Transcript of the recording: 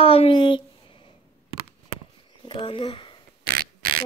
이거는.